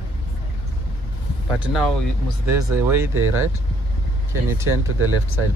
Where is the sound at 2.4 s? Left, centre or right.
Centre.